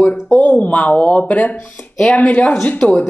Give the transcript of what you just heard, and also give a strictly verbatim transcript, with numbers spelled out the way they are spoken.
Ou uma obra é a melhor de todas.